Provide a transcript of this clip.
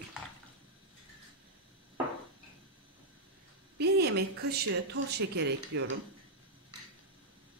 1 yemek kaşığı toz şeker ekliyorum.